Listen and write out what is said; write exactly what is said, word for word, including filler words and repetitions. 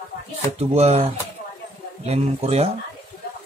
Satu buah lem Korea.